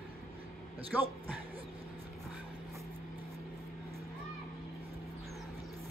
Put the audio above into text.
Let's go.